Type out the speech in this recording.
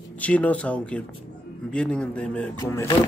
Chinos, aunque vienen con mejor.